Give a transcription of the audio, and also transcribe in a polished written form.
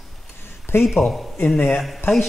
People in their